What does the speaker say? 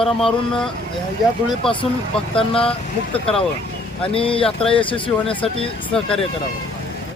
मारून या धुळीपासून भक्तांना मुक्त करावं आणि यात्रा यशस्वी होण्यासाठी सहकार्य करावं.